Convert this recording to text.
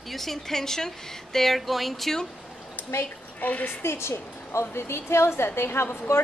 Using tension, they are going to make all the stitching of the details that they have, of course.